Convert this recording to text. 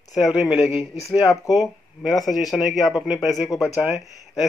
Salary मिलेगी। इसलिए आपको मेरा सजेशन है कि आप अपने पैसे को बचाएं।